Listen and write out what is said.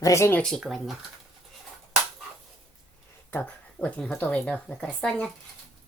В режимі очікування. Так, от він готовий до використання.